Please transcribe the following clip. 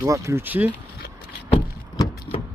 Два ключі.